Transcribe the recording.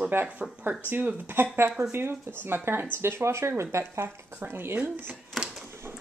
We're back for part 2 of the BakPak review. This is my parents' dishwasher where the BakPak currently is.